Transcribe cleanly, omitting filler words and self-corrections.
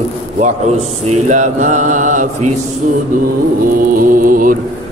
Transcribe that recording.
ওয়া হুসিলা মা ফিস সুদূর।